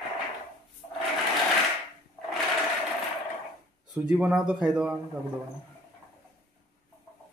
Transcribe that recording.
ସୁଜି ବନାଅ ତ ଖାଇଦବା ଆମେ, ତାକୁ ଦବା।